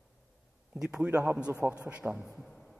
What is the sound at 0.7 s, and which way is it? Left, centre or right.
A man's voice, centre.